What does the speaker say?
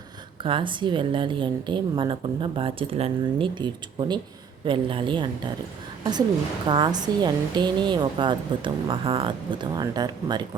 కాశీ వెళ్ళాలి అంటే మనకున్న బాధ్యతలన్నీ తీర్చుకొని వెళ్ళాలి అంటారు. అసలు కాశీ అంటేనే ఒక అద్భుతం, మహా అద్భుతం అంటారు.